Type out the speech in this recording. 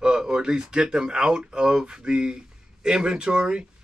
or at least get them out of the inventory.